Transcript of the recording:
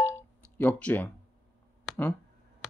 역주행. 응?